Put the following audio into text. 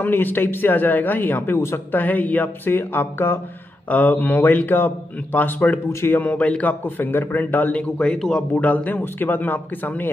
सामने इस टाइप से आ जाएगा। यहाँ पे हो सकता है ये आपसे आपका मोबाइल का पासवर्ड पूछे या मोबाइल का आपको फिंगरप्रिंट डालने को कहे तो आप वो डाल दें। उसके बाद में आपके सामने।